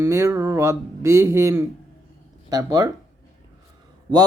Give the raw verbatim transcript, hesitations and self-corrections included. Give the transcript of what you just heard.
মির রব্বিহিম। তারপর।